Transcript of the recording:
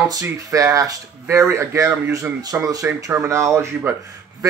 Bouncy, fast, very, again, I'm using some of the same terminology, but